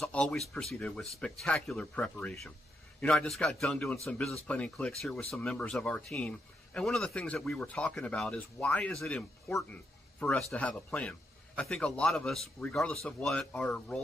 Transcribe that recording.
Always preceded with spectacular preparation. You know, I just got done doing some business planning clicks here with some members of our team, and one of the things that we were talking about is why is it important for us to have a plan? I think a lot of us, regardless of what our role